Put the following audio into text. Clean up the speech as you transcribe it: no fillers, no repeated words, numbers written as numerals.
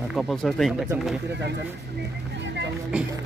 कपाल सर त हिँडिरहेको। जङ्गलतिर जान्छन्।